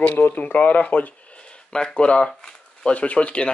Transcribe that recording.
Gondoltunk arra, hogy mekkora, vagy hogy hogy kéne.